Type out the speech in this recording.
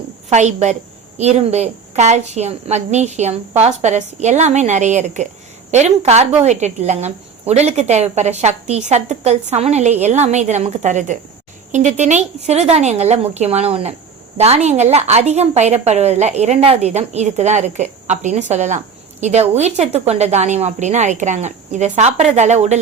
Fibre, இரும்பு, calcium, magnesium, phosphorus எல்லாமே நிறைய இருக்கு. வெறும் கார்போஹைட்ரேட் இல்லைங்க, உடலுக்கு தேவைப்படுற சக்தி, சத்துக்கள், சமநிலை எல்லாமே இது நமக்கு தருது. இந்த திணை சிறுதானியங்கள்ல முக்கியமான ஒண்ணு. தானியங்கள்ல அதிகம் பயிரப்படுவதில் இரண்டாவது இடம் இதுக்கு தான் இருக்கு அப்படின்னு சொல்லலாம். இதை உயிர் சத்து கொண்ட தானியம் அப்படின்னு அழைக்கிறாங்க. இதை சாப்பிட்றதால உடல்